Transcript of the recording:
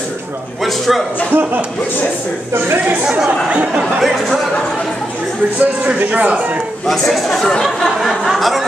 Which truck? Which sister? The biggest truck. Biggest truck? Your sister's truck. My sister's truck. I don't